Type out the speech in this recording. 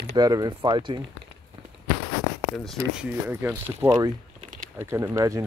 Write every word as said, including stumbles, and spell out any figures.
Better in fighting than the Sutchi against the quarry. I can imagine.